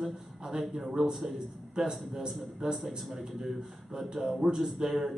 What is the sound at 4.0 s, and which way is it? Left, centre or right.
Speech, centre.